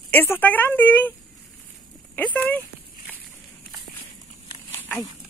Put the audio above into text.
Esta está grande, ¿vi? Esta, vi. Ay.